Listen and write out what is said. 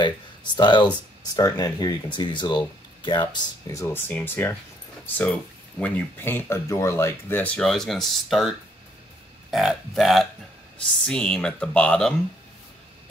Stiles start and end here. You can see these little gaps, these little seams here. So when you paint a door like this, you're always going to start at that seam at the bottom.